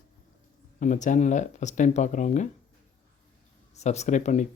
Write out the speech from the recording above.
நம்ம சேனலை first time பார்க்குறவங்க சப்ஸ்கிரைப் பண்ணி.